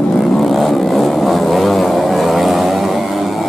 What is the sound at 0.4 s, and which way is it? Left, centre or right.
Vehicle, centre.